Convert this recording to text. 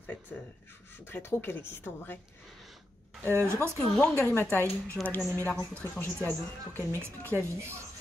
En fait, je voudrais trop qu'elle existe en vrai. Je pense que Wangari Maathai, j'aurais bien aimé la rencontrer quand j'étais ado pour qu'elle m'explique la vie.